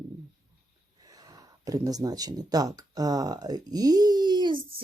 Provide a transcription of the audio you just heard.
Предназначений. Так, і